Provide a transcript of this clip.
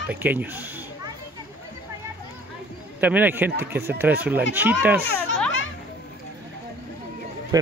Pequeños. También hay gente que se trae sus lanchitas.